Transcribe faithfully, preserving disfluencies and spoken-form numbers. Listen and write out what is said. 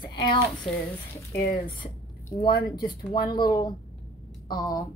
Ounces is one, just one little uh,